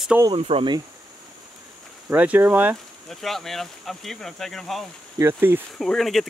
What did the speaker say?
Stole them from me. Right, Jeremiah? That's right, man. I'm keeping them, taking them home. You're a thief. We're gonna get the